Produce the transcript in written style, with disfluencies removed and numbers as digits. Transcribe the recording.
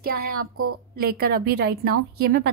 क्या है आपको लेकर अभी राइट now, ये मैं।